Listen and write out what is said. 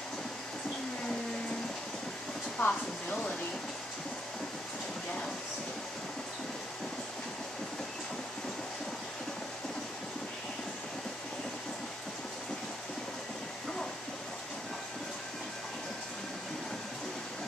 It's a possibility, I guess.